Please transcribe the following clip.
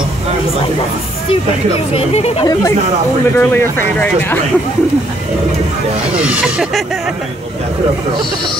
I would like a Super human. I'm like literally afraid right now. Yeah, I know you take it. I know you will back it up, girl.